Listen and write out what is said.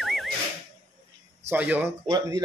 So ayun, wala, hindi.